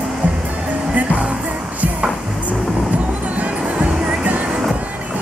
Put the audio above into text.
And all that jazz. Hold on, hun, we're gonna run.